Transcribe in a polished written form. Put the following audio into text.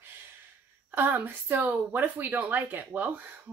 So what if we don't like it? Well,